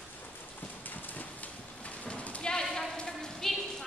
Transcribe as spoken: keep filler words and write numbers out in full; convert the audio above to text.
Yeah, you gotta pick up your feet.